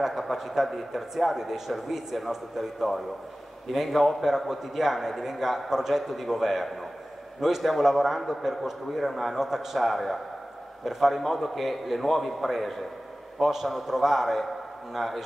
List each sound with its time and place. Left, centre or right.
0.0 s a man's voice: centre